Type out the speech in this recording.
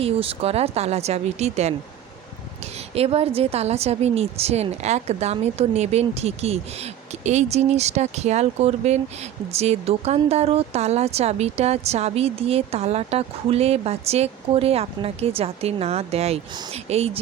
Use করার তালা চাবিটি দেন। এবার যে তালা চাবি নিচ্ছেন, এক দামে তো নেবেন ঠিকই, এই জিনিসটা খেয়াল করবেন যে দোকানদারও তালা চাবিটা চাবি দিয়ে তালাটা খুলে বা চেক করে আপনাকে যাতে না দেয়। এই।